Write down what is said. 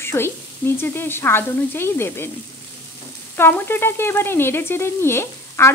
অবশ্যই নিজেদের স্বাদ অনুযায়ী দেবেন। টমেটোটাকে এবারে নেড়ে চেড়ে নিয়ে আরও